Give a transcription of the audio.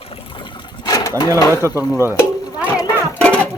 தண்ணியெல்லாம் வேஸ்ட்டாக திறந்து விடாத. எல்லாம் அப்படியே.